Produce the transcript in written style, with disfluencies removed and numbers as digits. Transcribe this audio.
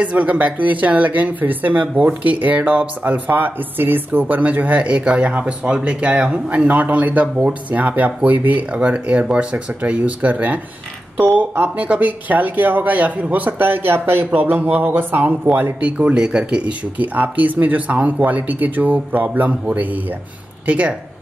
Welcome back to the channel again. फिर से मैं बोट की एयरडॉप्स अल्फा इस सीरीज़ के ऊपर मैं जो है एक यहाँ पे सॉल्व लेके आया हूँ। And not only the boats, यहाँ पे आप कोई भी अगर earbuds etcetera use कर रहे हैं तो आपने कभी ख्याल किया होगा या फिर हो सकता है कि आपका ये प्रॉब्लम हुआ होगा साउंड क्वालिटी को लेकर के इशू की आपकी इसमें जो साउंड क्वालिटी के जो प्रॉब्लम हो रही है, ठीक है।